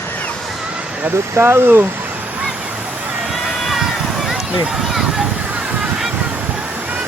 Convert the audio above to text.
Adu tau. Nih.